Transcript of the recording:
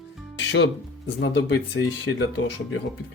Що знадобиться іще для того, щоб його підключити?